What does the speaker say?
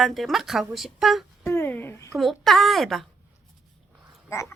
한테 막 가고 싶어? 응. 그럼 오빠 해봐.